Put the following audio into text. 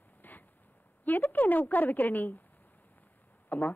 எதுக்கு என்ன உட்கார வைக்கிற நீ? அம்மா.